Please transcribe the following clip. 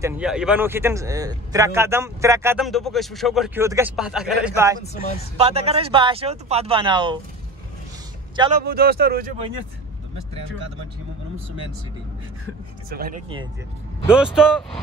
یہِ بنووُکھ ییٚتٮ۪ن ترٛےٚ قدم، ترٛےٚ قدم۔ دوٚپُکھ أسۍ وٕچھو گۄڈٕ کیُتھ گژھِ، پتہٕ اگر اَسہِ باسیو تہٕ پتہٕ بناوو۔ چلو بہٕ دوستو روٗزِو بٔنِتھ۔ دوٚپمَس ترٛٮ۪ن قدمن چھُ یِمو بنوومُت سِمنٹ سِٹی۔ ژٕ وَنکھ کینٛہہ تہِ۔ دوستو۔